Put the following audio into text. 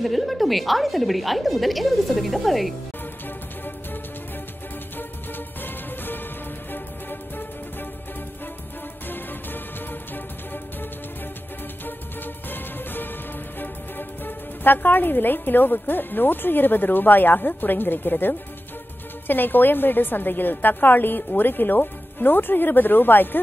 மட்டுமே ஆடி தள்ளுபடி 5 முதல் 70% வரை. தக்காளி விலை கிலோவுக்கு 120 ரூபாயாக குறைந்திருக்கிறது. சென்னை கோயம்பேடு சந்தையில் தக்காளி ஒரு கிலோ 120 ரூபாய்க்கு.